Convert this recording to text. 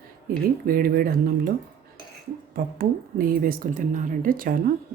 ఇది వేడి వేడి అన్నంలో పప్పు నెయ్యి వేసుకుని తిన్నారంటే చాలా.